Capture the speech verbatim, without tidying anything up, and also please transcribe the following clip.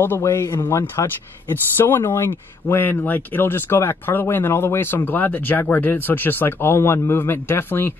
All the way in one touch. It's so annoying when like it'll just go back part of the way and then all the way. So I'm glad that Jaguar did it, so it's just like all one movement. Definitely.